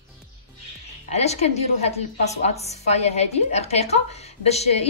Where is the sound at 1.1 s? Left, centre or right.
Left.